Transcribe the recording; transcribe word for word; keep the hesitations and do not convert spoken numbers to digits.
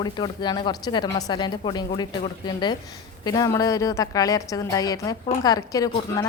ഇട്ട് കൊടുക്കുകയാണ്. കുറച്ച് ഗരം മസാലേന്റെ പൊടിയും കൂടി ഇട്ട് കൊടുക്കുന്നുണ്ട്. പിന്നെ നമ്മൾ ഒരു തക്കാളി അരച്ചതുണ്ടായിരുന്നു. എപ്പോഴും കറിക്കൊരു കുറുന്നന.